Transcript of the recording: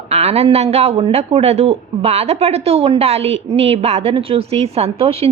ఆనందంగా ఉండకూడదు, బాధపడుతూ ఉండాలి. నీ బాధను చూసి సంతోషించ.